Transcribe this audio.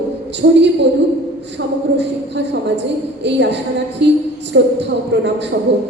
ছড়িয়ে পড়ুক সমগ্র শিক্ষা সমাজে, এই আশা রাখি। শ্রদ্ধা ও প্রণাম সহ।